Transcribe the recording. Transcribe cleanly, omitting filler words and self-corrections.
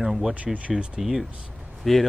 On what you choose to use. The